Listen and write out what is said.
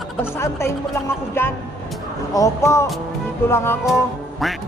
Basta antayin mo lang ako dyan. Opo, dito lang ako.